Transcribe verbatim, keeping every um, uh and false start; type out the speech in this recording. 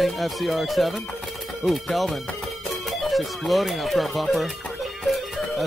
F C R X seven. Ooh, Kelvin just exploding that front bumper.